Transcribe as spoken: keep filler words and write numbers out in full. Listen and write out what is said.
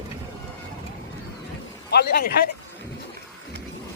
Pali ai hai.